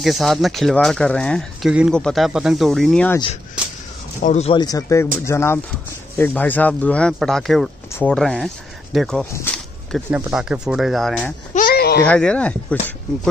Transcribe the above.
के साथ ना खिलवाड़ कर रहे हैं, क्योंकि इनको पता है पतंग तो उड़ी नहीं आज। और उस वाली छत पे एक जनाब, एक भाई साहब जो है पटाखे फोड़ रहे हैं। देखो कितने पटाखे फोड़े जा रहे हैं, दिखाई दे रहा है कुछ?